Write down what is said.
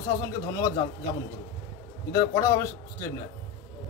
প্রশাসনকে ধন্যবাদ জ্ঞাপন করব, এদের কড়াভাবে স্টেপ নেয়।